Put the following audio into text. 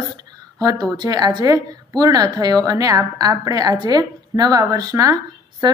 હતો, જે આજે પૂર્ણ થયો અને આપણે આજે નવા વર્ષમાં.